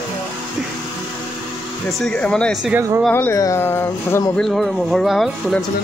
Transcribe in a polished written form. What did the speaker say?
এচি মানে এচি গেছ ভৰোৱা হ'ল, তাৰপিছত মবিল ভৰোৱা হ'ল, কুলেণ্ট চুলেণ্ট।